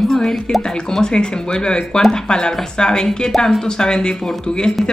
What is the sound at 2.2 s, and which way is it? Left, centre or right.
Speech, left.